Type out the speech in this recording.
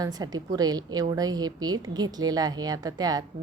साठी पुरेल एवढं हे पीठ घेतलेलं आहे. आता त्यात.